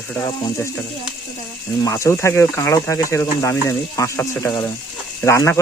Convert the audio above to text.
টাকা, 50 টাকা। মাছও থাকে, কাঁকড়াও থাকে সেরকম দামি দামি, 500-700 টাকা দাম। রান্না।